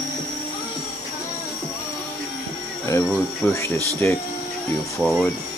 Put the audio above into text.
Whenever we push the stick, you forward.